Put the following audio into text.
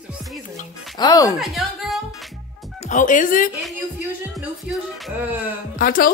Seasoning. Oh. That young girl? Oh, is it? NU Fusion? New Fusion? I told